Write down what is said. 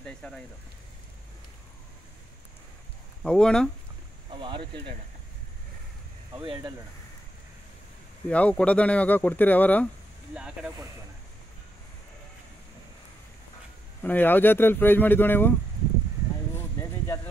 15,000 ಇದು. ಅವು ಅಣ್ಣ? ಅವು 6 ಚಿಲ್ಲರೆ ಅಣ್ಣ. ಅವು ಎರಡಲ್ಲ ಅಣ್ಣ. ಯಾವ ಕೊಡೋದಣ್ಣ ಇವಾಗ ಕೊಡ್ತೀರಾ ಯಾವಾರ? ಇಲ್ಲ, ಆ ಕಡೆ ಕೊಡ್ತೀವಿ ಅಣ್ಣ. ಅಣ್ಣ ಯಾವ ಜಾತ್ರೆಯಲ್ಲಿ ಪ್ರೈಸ್ ಮಾಡಿದ್ವು ನೀವು? ಇವು ಬೇಬಿ ಜಾತ್ರೆ.